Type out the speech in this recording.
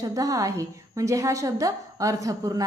शब्द हा आहे, म्हणजे हा शब्द अर्थपूर्ण.